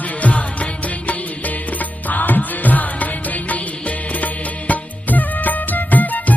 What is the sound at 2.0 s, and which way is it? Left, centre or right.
Music, left.